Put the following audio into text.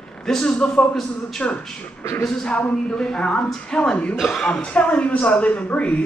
This is the focus of the church. This is how we need to live. And I'm telling you as I live and breathe.